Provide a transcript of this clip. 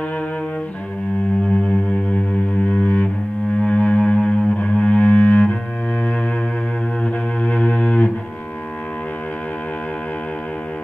(no speech)